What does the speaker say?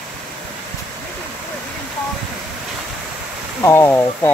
Oh,